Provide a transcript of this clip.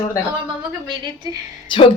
আমার মামাকে বেরিয়েছে। চোখ।